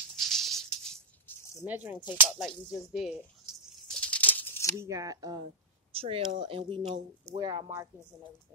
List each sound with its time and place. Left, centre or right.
0.0 s patter: centre
1.6 s speech: centre
3.8 s tearing: centre
4.7 s speech: centre